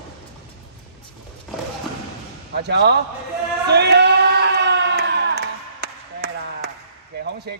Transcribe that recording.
好球！水啊！对啦，给红鞋。